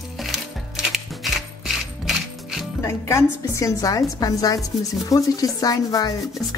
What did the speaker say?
Und ein ganz bisschen Salz. Beim Salz ein bisschen vorsichtig sein, weil es